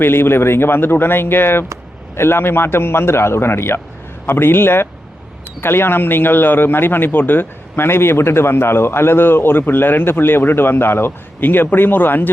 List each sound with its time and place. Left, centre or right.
0.0 s a man's voice: left